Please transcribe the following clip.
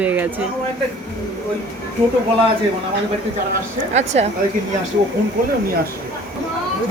হয়ে গেছে। একটা ওই টোটো বলা আছে, মানে আমাদের বাড়িতে যারা আসছে আচ্ছা তাদেরকে নিয়ে আসছে, ও ফোন করলে ও নিয়ে আসছে।